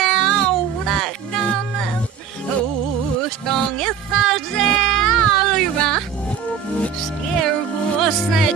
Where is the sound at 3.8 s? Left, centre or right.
Centre.